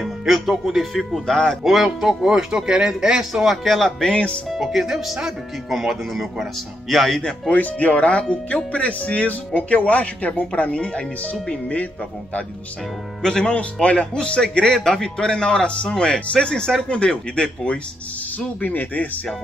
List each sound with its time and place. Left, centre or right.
0.3 s speech: centre
1.2 s speech: centre
1.6 s speech: centre
2.2 s speech: centre
3.4 s speech: centre
4.0 s speech: left
4.5 s speech: centre
7.4 s speech: left
13.2 s speech: centre
14.7 s speech: centre
18.6 s speech: left